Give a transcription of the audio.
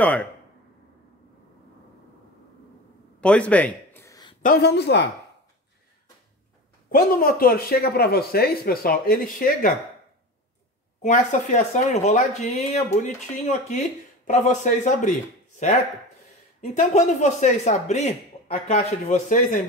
Pois bem, então vamos lá. Quando o motor chega para vocês, pessoal, ele chega com essa fiação enroladinha, bonitinho aqui, para vocês abrir, certo? Então, quando vocês abrir a caixa de vocês, a